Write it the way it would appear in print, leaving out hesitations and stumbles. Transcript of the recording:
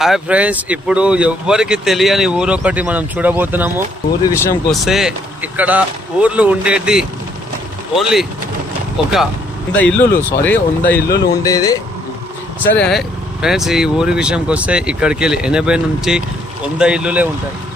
Hi friends, ఇప్పుడు ఎవ్వరికి తెలియని ఊరు ఒకటి మనం చూడబోతున్నాము. ఊరి విషయంకి వస్తే ఇక్కడ ఊర్లు ఉండేది ఓన్లీ ఒక 100 ఇల్లులు, సారీ 100 ఇల్లులు ఉండేది. సరే ఫ్రెండ్స్, ఈ ఊరి విషయంకి వస్తే ఇక్కడికి వెళ్ళి 80 నుంచి 100 ఇల్లులే ఉంటాయి.